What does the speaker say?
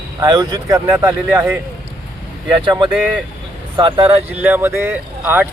आयोजित करण्यात आलेले आहे. याच्यामध्ये सातारा जिल्ह्यामध्ये 8.